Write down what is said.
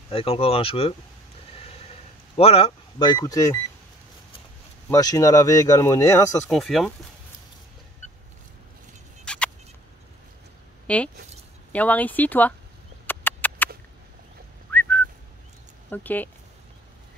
Avec encore un cheveu. Voilà, bah écoutez, machine à laver égale monnaie, hein, ça se confirme. Eh, viens voir ici, toi. Ok.